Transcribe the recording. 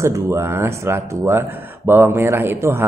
Kedua, setelah tua, bawang merah itu.